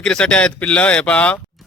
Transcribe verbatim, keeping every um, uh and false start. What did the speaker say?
विक्रीसाठी आहेत पिल्ल. हे पहा.